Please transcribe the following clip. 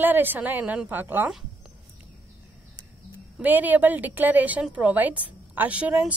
டிக்ளரேஷனா என்னன்னு பார்க்கலாம். Variable declaration provides assurance.